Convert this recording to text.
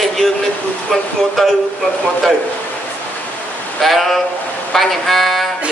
យើងនេះគឺធ្ងន់ធ្ងរទៅធ្ងន់ធ្ងរទៅ ដែលបញ្ហា។